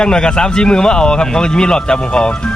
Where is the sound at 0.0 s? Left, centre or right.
Left.